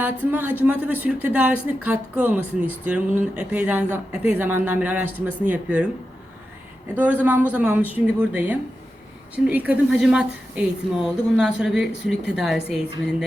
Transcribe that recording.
Hayatıma hacamatı ve sülük tedavisine katkı olmasını istiyorum. Bunun epey zamandan beri araştırmasını yapıyorum. Doğru zaman bu zamanmış, şimdi buradayım. Şimdi ilk adım hacamat eğitimi oldu. Bundan sonra bir sülük tedavisi eğitiminin de